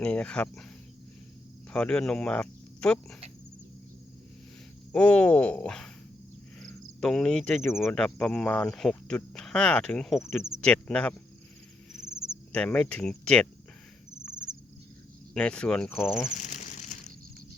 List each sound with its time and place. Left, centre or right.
0.0 s speech: centre
1.7 s speech: centre
4.9 s speech: centre
6.6 s cricket: centre
7.8 s speech: centre
12.3 s speech: centre
14.2 s cricket: centre
15.3 s speech: centre
16.3 s crumpling: left